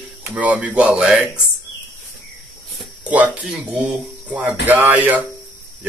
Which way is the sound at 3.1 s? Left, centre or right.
Centre.